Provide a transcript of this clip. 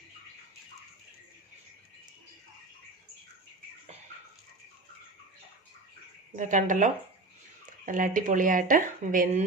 ഇത് കണ്ടല്ലോ, നല്ല അടിപൊളിയായിട്ട് വെന്ത്.